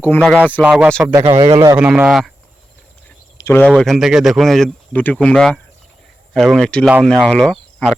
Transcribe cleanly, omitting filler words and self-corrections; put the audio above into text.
কুমড়া গাছ, লাউ গাছ সব দেখা হয়ে গেল। এখন আমরা চলে যাবো এখান থেকে। দেখুন এই যে দুটি কুমড়া এবং একটি লাউ নেওয়া হলো। আর